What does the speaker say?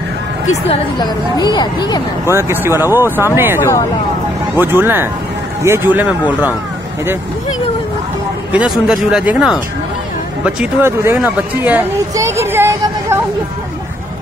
किश्ती वाला झूला करूंगी, ठीक है ठीक है। मैं कौन है किश्ती वाला? वो सामने है जो, वो झूलना है, ये झूले में बोल रहा हूँ। ये देख कितना सुंदर झूला है, देखना। बच्ची तो है तू, देखना बच्ची है। नीचे गिर जाएगा, मैं जाऊंगी।